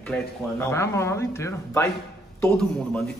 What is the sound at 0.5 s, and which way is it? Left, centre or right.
A man's voice, centre.